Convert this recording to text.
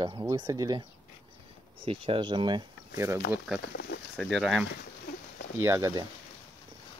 Высадили. Сейчас же мы первый год как собираем ягоды.